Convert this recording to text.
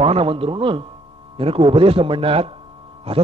பானை வந்துரும்னு எனக்கு உபதேசம் பண்ணார். அதை